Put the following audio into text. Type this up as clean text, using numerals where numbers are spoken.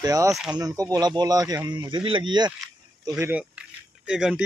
प्यास। हमने उनको बोला कि मुझे भी लगी है। तो फिर एक आंटी।